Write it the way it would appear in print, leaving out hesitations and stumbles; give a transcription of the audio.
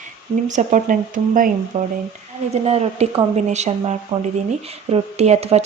ನಿಮ್ಮ ಸಪೋರ್ಟ್ ನಂಗೆ ತುಂಬ ಇಂಪಾರ್ಟೆಂಟ್. ನಾನು ಇದನ್ನು ರೊಟ್ಟಿ ಕಾಂಬಿನೇಷನ್ ಮಾಡ್ಕೊಂಡಿದ್ದೀನಿ. ರೊಟ್ಟಿ ಅಥವಾ.